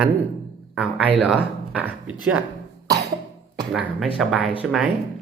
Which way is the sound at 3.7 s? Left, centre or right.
Centre.